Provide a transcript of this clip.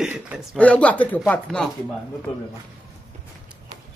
Yes, ma. Oya, go and take your part now. Okay, ma. No problem, ma.